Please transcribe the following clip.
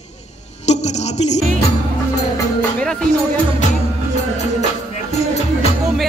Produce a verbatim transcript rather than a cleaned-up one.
तो कदापि नहीं। मेरा सीन हो गया कंप्लीट। तो मेरा।